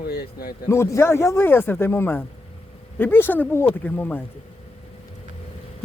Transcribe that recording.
Виясняйте. Ну, от я вияснив той момент. І більше не було таких моментів.